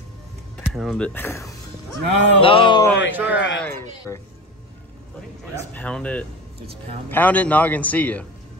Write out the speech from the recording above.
Pound it. No. No, try. It's pound it. It's pound it. Pound it, nog and see ya.